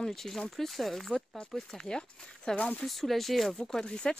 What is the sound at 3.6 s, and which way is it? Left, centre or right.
Speech, centre.